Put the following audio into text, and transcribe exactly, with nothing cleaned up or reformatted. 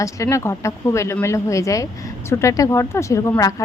আসলে না ঘরটা খুব এলোমেলো হয়ে যায়। ছোটো একটা ঘর তো সেরকম রাখার।